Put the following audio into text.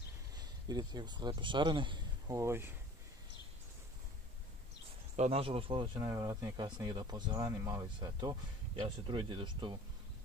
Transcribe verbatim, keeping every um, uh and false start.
Vidite kako su lepo šarene. Ovaj. Pa, nažalost, voda će najverovatnije kasnije da pozeleni malo i sve to. Ja se truditi da što